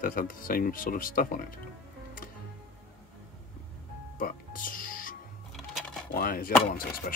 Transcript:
Does have the same sort of stuff on it. But why is the other one so special?